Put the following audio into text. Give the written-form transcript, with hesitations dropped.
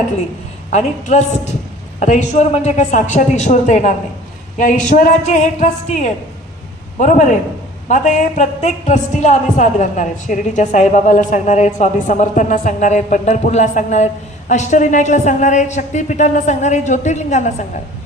घातली आणि ट्रस्ट. आता ईश्वर म्हणजे काय, साक्षात ईश्वर तर येणार नाही. या ईश्वराचे हे ट्रस्टी आहेत, बरोबर आहे. मग आता हे प्रत्येक ट्रस्टीला आम्ही साथ घालणार आहेत. शिर्डीच्या साईबाबाला सांगणार आहेत, स्वामी समर्थांना सांगणार आहेत, पंढरपूरला सांगणार आहेत, अष्टविनायकला सांगणार आहेत, शक्तिपीठांना सांगणार आहेत, ज्योतिर्लिंगांना सांगणार आहेत.